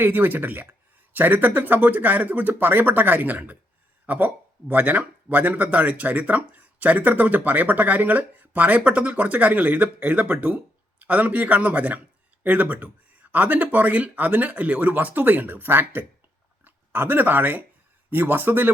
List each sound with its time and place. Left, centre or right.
0.0 s speech: right